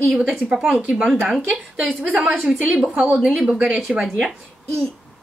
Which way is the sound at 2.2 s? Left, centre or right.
Centre.